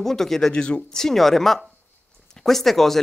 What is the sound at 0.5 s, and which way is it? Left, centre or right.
Speech, centre.